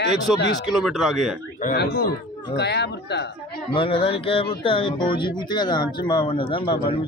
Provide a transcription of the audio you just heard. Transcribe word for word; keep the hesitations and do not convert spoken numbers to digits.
एक सौ बीस किलोमीटर आगे है। मैं नजानी क्या बोलता है, फौजी बूते का हमसे मां नजान।